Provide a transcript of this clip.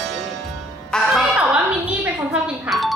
อ่ะ ไม่แต่ว่ามินนี่เป็นคนชอบกินผัก